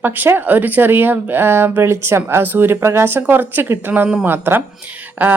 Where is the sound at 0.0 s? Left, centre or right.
Right.